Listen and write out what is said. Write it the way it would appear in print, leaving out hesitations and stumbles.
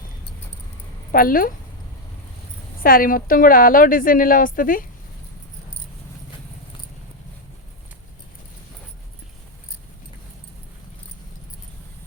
పళ్ళు, శారీ మొత్తం కూడా all over design ఇలా వస్తుంది.